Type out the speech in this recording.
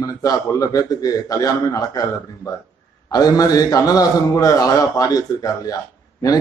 நினைச்சா கொல்ல பேத்துக்கு கல்யாணமே நடக்காது அப்படிம்பாரு. அதே மாதிரி கண்ணதாசன் கூட அழகா பாடி வச்சிருக்காரு இல்லையா?